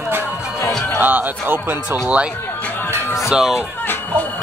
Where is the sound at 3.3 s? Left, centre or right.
Centre.